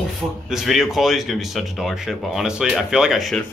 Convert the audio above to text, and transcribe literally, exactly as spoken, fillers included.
This video quality is gonna be such dog shit, but honestly, I feel like I should.